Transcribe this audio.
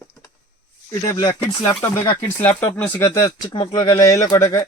ಈ type kids laptop ಬೇಕಾ? Kids laptop ಸಿಗುತ್ತೆ ಚಿಕ್ಕ ಮಕ್ಳಿಗೆಲ್ಲ ಎಲ್ಲ ಕೊಡಕ್ಕೆ.